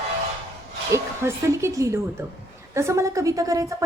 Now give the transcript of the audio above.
एक हस्तलिखित लिहिलं होतं. तसं मला कविता करायचा.